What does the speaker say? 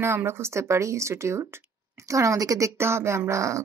আমরা খুঁজতে পারি ইনস্টিটিউট, কারণ আমাদেরকে দেখতে হবে আমরা।